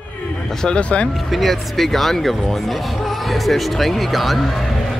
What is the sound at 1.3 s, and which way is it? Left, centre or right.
Speech, centre.